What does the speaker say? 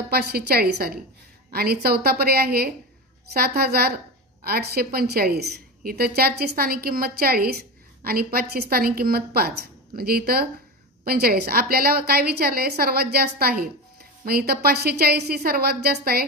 540 आली. आणि चौथा पर्याय आहे 7845. इथं 4ची स्थानिक किंमत 40 आणि 5ची स्थानिक किंमत 5, म्हणजे इथं 45. आपल्याला काय विचारलंय? सर्वात जास्त आहे. मग इथं 540 ही सर्वात जास्त आहे.